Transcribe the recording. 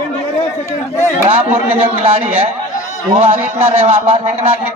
रामपुर के जो खिलाड़ी है वो आगे कर रहे हैं वहां पर, देखना कि।